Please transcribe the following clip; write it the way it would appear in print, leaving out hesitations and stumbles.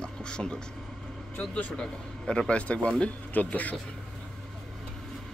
খুব সুন্দর। 1400 টাকা। এটার প্রাইস থাকবে অনলি 1400।